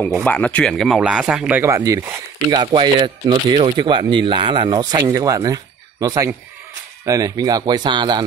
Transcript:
Của các bạn nó chuyển cái màu lá sang. Đây các bạn nhìn, Vinh Gà quay nó thế thôi chứ các bạn nhìn lá là nó xanh cho các bạn nhé, nó xanh. Đây này, Vinh Gà quay xa ra.